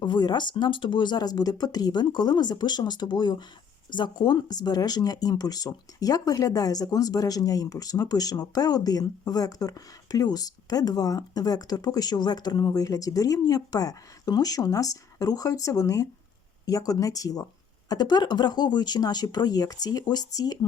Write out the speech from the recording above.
Вираз нам з тобою зараз буде потрібен, коли ми запишемо з тобою закон збереження імпульсу. Як виглядає закон збереження імпульсу? Ми пишемо P1 вектор плюс P2 вектор, поки що в векторному вигляді, дорівнює P, тому що у нас рухаються вони як одне тіло. А тепер, враховуючи наші проєкції, ось ці,